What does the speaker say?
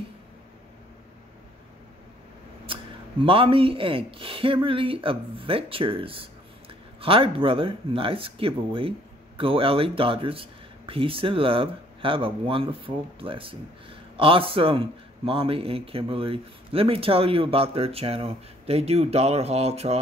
Mommy and Kimberly Adventures. Hi, brother. Nice giveaway. Go LA Dodgers. Peace and love. Have a wonderful blessing. Awesome, Mommy and Kimberly. Let me tell you about their channel. They do dollar haul.